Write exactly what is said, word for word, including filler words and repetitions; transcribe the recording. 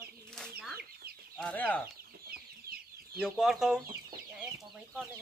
À đấy à? Nhiều con không? Nhà em có mấy con đây.